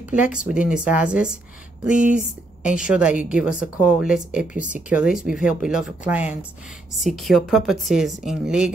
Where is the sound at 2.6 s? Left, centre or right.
Centre.